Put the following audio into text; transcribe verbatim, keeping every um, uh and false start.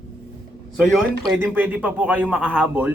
So yun, pwedeng pwede pa po kayo makahabol.